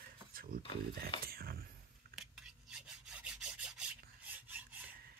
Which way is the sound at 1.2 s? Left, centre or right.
Right.